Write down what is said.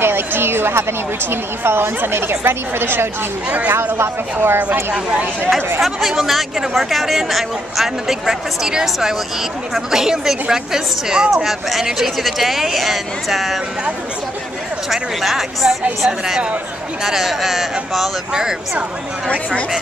Like, do you have any routine that you follow on Sunday to get ready for the show? Do you work out a lot before? What do you do usually? I probably will not get a workout in. I'm a big breakfast eater, so I will eat probably a big breakfast to have energy through the day and try to relax so that I'm not a ball of nerves on the red carpet.